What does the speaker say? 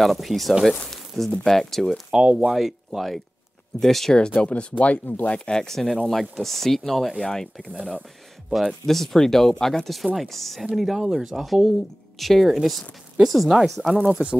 Got a piece of it. This is the back to it. All white. Like, this chair is dope, and it's white and black accented on like the seat and all that. Yeah, I ain't picking that up, but this is pretty dope. I got this for like $70, a whole chair, and this is nice. I don't know if it's a